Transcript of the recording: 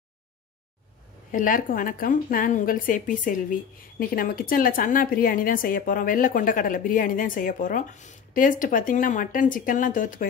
எல்லாருக்கும் வணக்கம். நான் உங்கள் சேப்பி செல்வி. இன்றைக்கி நம்ம கிச்சனில் சன்னா பிரியாணி தான் செய்ய போகிறோம். வெள்ளை கொண்ட கடலை பிரியாணி தான் செய்ய போகிறோம். டேஸ்ட்டு பார்த்திங்கன்னா மட்டன் சிக்கன்லாம் தோற்று போயிடும்.